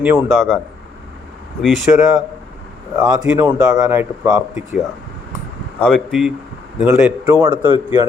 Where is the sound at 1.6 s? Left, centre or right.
Centre.